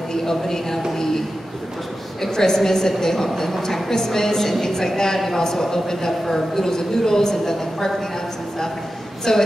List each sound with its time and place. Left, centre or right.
0.1 s a man's voice: centre
2.3 s a woman's voice: centre
3.6 s a woman's voice: centre
9.3 s a sound: centre